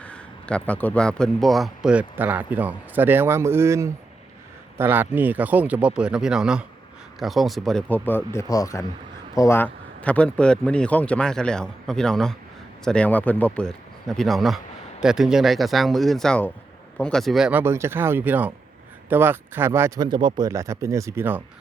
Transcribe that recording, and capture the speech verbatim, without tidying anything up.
ก็ปรากฏว่าเพิ่นบ่เปิดตลาดพี่น้อง แสดงว่ามื้ออื่น ตลาดนี่ก็คงจะบ่เปิดเนาะพี่น้องเนาะ ก็คงสิบ่ได้พบบ่ได้พ้อกัน เพราะว่าถ้าเพิ่นเปิดมื้อนี้คงจะมากันแล้วเนาะพี่น้องเนาะแสดงว่าเพิ่นบ่เปิดนะพี่น้องเนาะแต่ถึงจังใดก็สร้างมื้ออื่นเช้า ผมก็สิแวะมาเบิ่งจะข้าวอยู่พี่น้อง แต่ว่าคาดว่าเพิ่นจะบ่เปิดล่ะถ้าเป็นจังซี่พี่น้อง